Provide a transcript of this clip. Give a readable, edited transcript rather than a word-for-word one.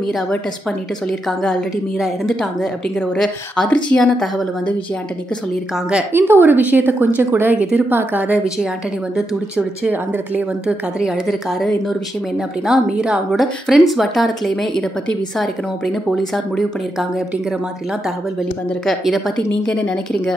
மீராவை test பண்ணிட்டு சொல்லியிருக்காங்க, already Meera இறந்துட்டாங்க அப்படிங்கிற ஒரு அதிர்ச்சியான தகவல் வந்து விஜய் ஆண்டனிக்கு சொல்லியிருக்காங்க. இந்த ஒரு விஷயத்தை கொஞ்சம் கூட எதிர்பார்க்காத விஜய் ஆண்டனி வந்து துடிச்சு துடிச்சு அந்த இடத்துலயே வந்து கதறி அழுதிருக்காரு. இன்னொரு விஷயம் என்ன அப்படின்னா, மீரா அவங்களோட ஃப்ரெண்ட்ஸ் வட்டாரத்திலயுமே இதை பத்தி விசாரிக்கணும் அப்படின்னு போலீசார் முடிவு பண்ணியிருக்காங்க அப்படிங்கிற மாதிரிலாம் தகவல் வெளிவந்திருக்கு. இதை பத்தி நீங்க என்ன நினைக்கிறீங்க?